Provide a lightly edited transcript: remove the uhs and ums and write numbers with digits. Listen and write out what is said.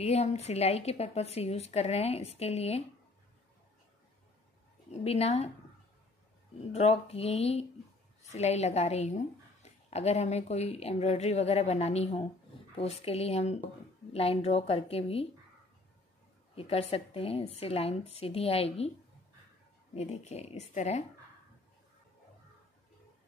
ये हम सिलाई के पर्पज़ से यूज़ कर रहे हैं, इसके लिए बिना ड्रॉ किए ही सिलाई लगा रही हूँ। अगर हमें कोई एम्ब्रॉयडरी वगैरह बनानी हो तो उसके लिए हम लाइन ड्रॉ करके भी ये कर सकते हैं, इससे लाइन सीधी आएगी। ये देखिए इस तरह।